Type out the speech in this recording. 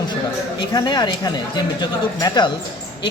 অংশটা এখানে আর এখানে যে যতটুকু মেটাল।